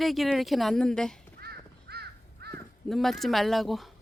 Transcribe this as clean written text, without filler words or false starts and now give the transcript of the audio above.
쓰레기를 이렇게 놨는데 눈 맞지 말라고.